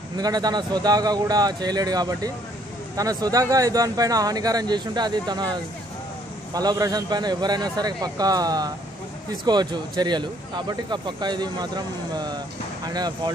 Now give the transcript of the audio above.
ఎందుకంటే తన స్వతహాగా కూడా చేయలేడు కాబట్టి తన స్వతహాగా దానిపైన హానికరం చేసి ఉంటే అది తన పల్లవి ప్రశాంత్ పైన ఎవరైనా సరే పక్కా తీసుకోవచ్చు చర్యలు. కాబట్టి పక్కా ఇది మాత్రం ఆయన ఫాల్ట్.